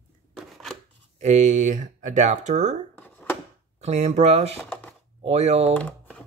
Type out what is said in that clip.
A adapter, cleaning brush, oil,